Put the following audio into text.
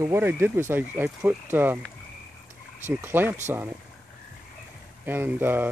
So what I did was I put some clamps on it, and